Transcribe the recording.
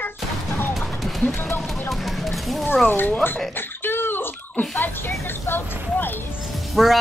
Bro, what? Dude, I shared the spell twice. Bro.